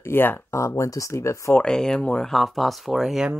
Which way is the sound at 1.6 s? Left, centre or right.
Centre.